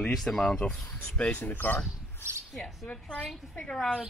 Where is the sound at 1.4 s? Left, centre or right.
Left.